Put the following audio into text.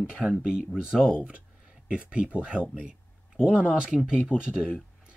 Can be resolved if people help me. All I'm asking people to do